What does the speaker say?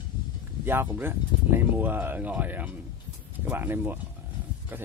Dao cũng rất nên mua ở ngoài, các bạn nên mua có thể.